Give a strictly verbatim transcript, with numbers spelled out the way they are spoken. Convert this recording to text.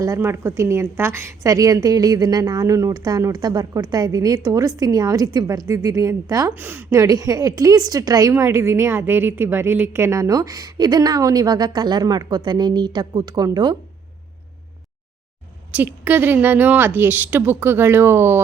Colour ಮಾಡ್ಕೋತೀನಿ ಅಂತ. ಸರಿ ಅಂತ ಹೇಳಿ ಇದನ್ನು ನಾನು ನೋಡ್ತಾ ನೋಡ್ತಾ ಬರ್ಕೊಡ್ತಾ ಇದ್ದೀನಿ. ತೋರಿಸ್ತೀನಿ ಯಾವ ರೀತಿ ಬರ್ದಿದ್ದೀನಿ ಅಂತ. ನೋಡಿ, at least try ಮಾಡಿದ್ದೀನಿ ಅದೇ ರೀತಿ ಬರೀಲಿಕ್ಕೆ ನಾನು. ಇದನ್ನು ಅವನು ಇವಾಗ ಕಲರ್ ಮಾಡ್ಕೋತಾನೆ ನೀಟಾಗಿ ಕೂತ್ಕೊಂಡು. ಚಿಕ್ಕದ್ರಿಂದನೂ ಅದು ಎಷ್ಟು ಬುಕ್ಕುಗಳು.